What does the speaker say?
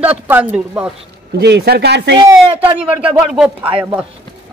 10-5 दूर बस। जी सरकार से। ए तनी बड़ के घर गोफा है बस।